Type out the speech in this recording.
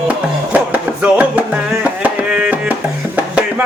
Xormuzovune.